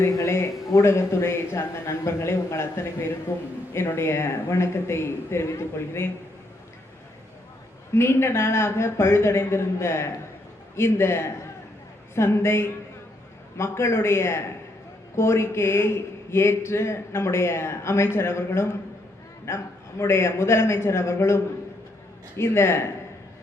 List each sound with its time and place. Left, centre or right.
0.0 s speech: left
7.9 s speech: left